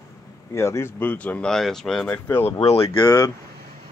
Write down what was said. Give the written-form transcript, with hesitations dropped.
Yeah, these boots are nice, man. They feel really good.